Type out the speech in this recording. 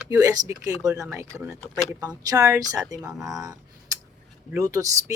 USB cable na micro na to. Pwede pang charge sa ating mga Bluetooth speaker.